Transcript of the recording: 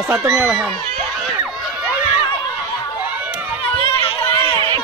Satu ngelahan.